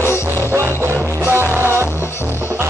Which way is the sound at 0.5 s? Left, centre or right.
Right.